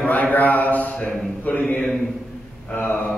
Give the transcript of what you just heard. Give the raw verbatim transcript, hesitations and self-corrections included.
Ryegrass and putting in uh,